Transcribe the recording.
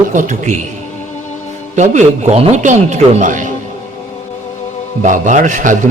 কত কি। তবে গণতন্ত্র নয়। বাবার সাধু।